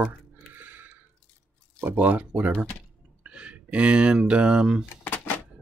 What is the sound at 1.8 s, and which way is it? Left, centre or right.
Speech, right.